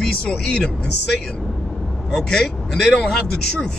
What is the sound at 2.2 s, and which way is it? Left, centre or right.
Speech, centre.